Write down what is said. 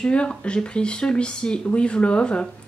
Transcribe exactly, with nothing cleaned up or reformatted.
J'ai pris celui-ci, With Love.